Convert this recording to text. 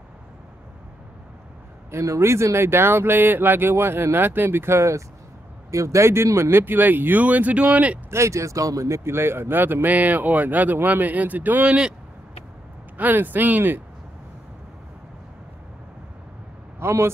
And the reason they downplay it like it wasn't nothing, because if they didn't manipulate you into doing it, they just gonna manipulate another man or another woman into doing it. I done seen it. Almost.